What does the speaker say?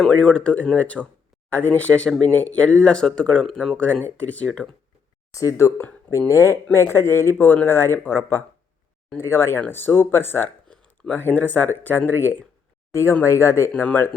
മൊഴി കൊടുത്തു എന്ന് വെച്ചോ, അതിനുശേഷം പിന്നെ എല്ലാ സ്വത്തുക്കളും നമുക്ക് തന്നെ തിരിച്ചു കിട്ടും. സിദ്ധു, പിന്നെ മേഘ ജയിലിൽ പോകുന്നുള്ള കാര്യം ഉറപ്പാ. ചന്ദ്രിക പറയാണ്, super sir. Mahendra sir, ചന്ദ്രികെ, അധികം വൈകാതെ നമ്മൾ.